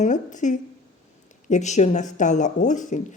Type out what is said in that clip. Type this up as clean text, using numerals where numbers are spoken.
Молодці! Якщо настала осінь,